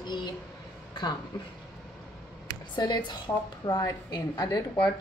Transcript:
Come. So let's hop right in. I did watch